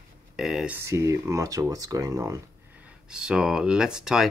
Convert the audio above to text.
see much of what's going on. So let's type.